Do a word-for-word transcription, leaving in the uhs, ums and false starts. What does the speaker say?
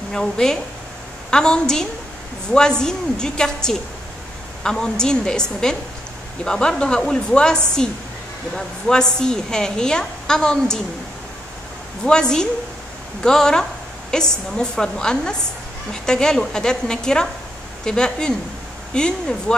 Numéro B, Amandine, voisine du quartier. Amandine ده اسم بنت، يبقى برضه هقول voici، يبقى voici ها هي Amandine. Voisine جارة، اسم مفرد مؤنث محتاجة له أداة نكرة تبقى une، une.